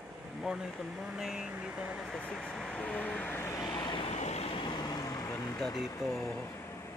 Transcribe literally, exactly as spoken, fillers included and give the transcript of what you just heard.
Good morning, good morning. Dito ako sa six Ganda dito.